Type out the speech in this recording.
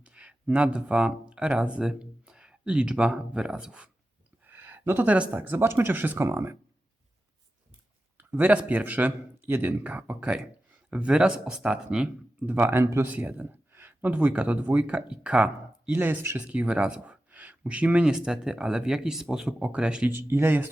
Na 2 razy liczba wyrazów. No to teraz tak, zobaczmy, czy wszystko mamy. Wyraz pierwszy, jedynka, ok. Wyraz ostatni, 2n plus 1. No dwójka to dwójka i k. Ile jest wszystkich wyrazów? Musimy niestety, ale w jakiś sposób określić, ile jest.